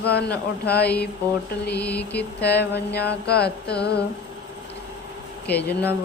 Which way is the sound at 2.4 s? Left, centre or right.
Left.